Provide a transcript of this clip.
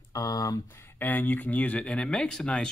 And you can use it, and it makes a nice